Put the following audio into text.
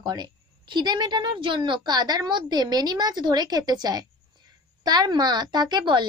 করে। খিদে মেটানোর জন্য কাদার মধ্যে মেনি মাছ ধরে খেতে চায়। তার মা তাকে বলে।